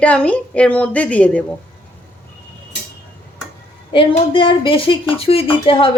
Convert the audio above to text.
এটা আমি এর মধ্যে দিয়ে দেব। এর মধ্যে আর বেশি কিছুই দিতে হবে।